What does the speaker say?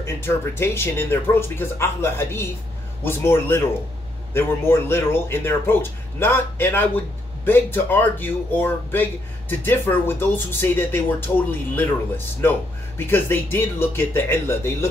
Interpretation, in their approach, because Ahl Hadith was more literal. They were more literal in their approach. Not, and I would beg to argue or beg to differ with those who say that they were totally literalists. No, because they did look at the illah.